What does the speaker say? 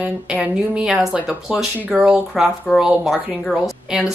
And knew me as like the plushie girl, craft girl, marketing girl. And the